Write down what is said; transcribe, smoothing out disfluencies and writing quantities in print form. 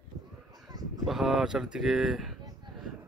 পাহাড় চারিদিকে।